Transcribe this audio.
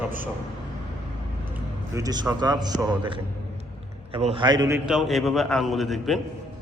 সহ, দুইটি শকাপ সহ দেখেন। এবং হাইড্রোলিকটাও এইভাবে আঙ্গুলে দেখবেন।